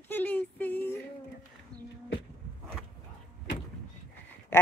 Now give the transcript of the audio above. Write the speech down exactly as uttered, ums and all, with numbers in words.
Hey, Lucy.